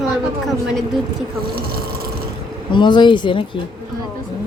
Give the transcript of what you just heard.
শরবত খাবো, মানে দুধ কি খাবো। মজা হয়েছে নাকি?